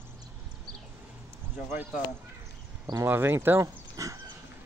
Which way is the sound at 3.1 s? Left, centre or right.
Right.